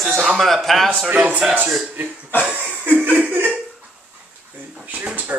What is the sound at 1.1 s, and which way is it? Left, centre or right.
Chuckle, right.